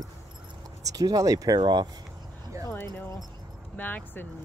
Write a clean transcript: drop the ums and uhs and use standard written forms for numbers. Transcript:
It's cute how they pair off. Yeah. Oh, I know. Max and